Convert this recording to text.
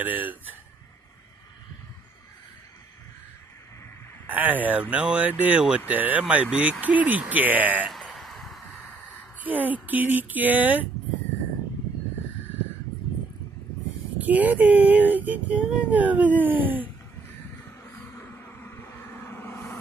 Is. I have no idea what that is. That might be a kitty cat. Yeah, kitty cat. Kitty, what you doing over there?